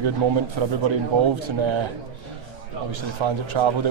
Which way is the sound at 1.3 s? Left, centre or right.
Right.